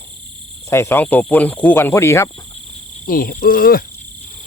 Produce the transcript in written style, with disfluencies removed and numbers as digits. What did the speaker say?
ใส่สองตัวปนคู่กันพอดีครับ นี่เออ